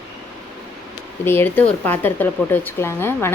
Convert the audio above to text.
இதை எடுத்து ஒரு பாத்திரத்தில் போட்டு வச்சுக்கலாங்க.